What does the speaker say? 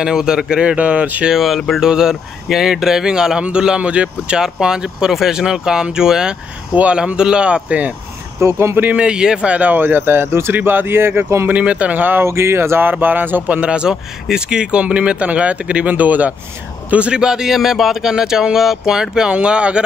मैंने उधर grader, शेवल, bulldozer, यानी ड्राइविंग अल्हम्दुलिल्लाह मुझे 4-5 प्रोफेशनल काम जो हैं वो अल्हम्दुलिल्लाह आते हैं। तो कंपनी में ये फ़ायदा हो जाता है। दूसरी बात यह है कि कंपनी में तनख्वाह होगी 1000, 1200, 1500, इसकी कंपनी में तनख्वाह है तकरीबन 2000। दूसरी बात यह मैं बात करना चाहूँगा, पॉइंट पे आऊँगा, अगर।